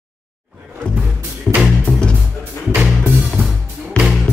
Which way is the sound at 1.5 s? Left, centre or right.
Centre.